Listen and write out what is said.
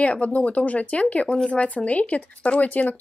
В одном и том же оттенке, он называется Naked. Второй оттенок.